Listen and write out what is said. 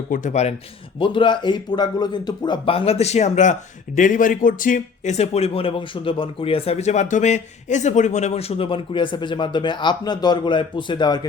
করতে পারেন। বন্ধুরা, এই প্রোডাক্টগুলো কিন্তু পুরো বাংলাদেশে আমরা ডেলিভারি করছি এসএ পরিবহন এবং সুন্দরবন কুরিয়ার সার্ভিসের মাধ্যমে। এসএ পরিবহন এবং সুন্দরবন কুরিয়ার সার্ভিসের মাধ্যমে আপনার দরগোড়ায় পৌঁছে দেওয়ার।